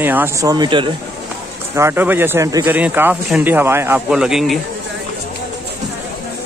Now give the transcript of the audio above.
यहाँ से 100 मीटर है। घाटों पर जैसे एंट्री करेंगे काफ़ी ठंडी हवाएं आपको लगेंगी।